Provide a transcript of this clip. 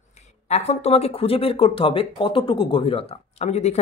এখন তোমাকে খুঁজে বের করতে হবে কতটুকু গভীরতা। আমি যদি এখানে